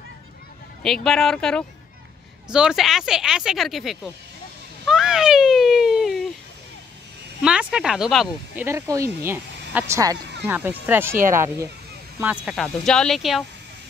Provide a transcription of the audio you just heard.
एक बार और करो जोर से, ऐसे ऐसे करके फेंको। मास्क हटा दो बाबू, इधर कोई नहीं है। अच्छा है, यहाँ पे फ्रेश एयर आ रही है। मास्क हटा दो, जाओ लेके आओ।